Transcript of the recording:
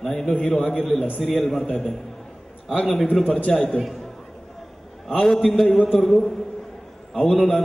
ನಾನು ಇನ್ನೂ ಹೀರೋ ಆಗಿರಲಿಲ್ಲ, ಸೀರಿಯಲ್ ಮಾಡ್ತಾ ಇದ್ದೆ. ಆಗ ನಮ್ಮಿಬ್ರು ಪರಿಚಯ ಆಯಿತು. ಆವತ್ತಿಂದ ಇವತ್ತವರೆಗೂ ಅವನು ನಾನು.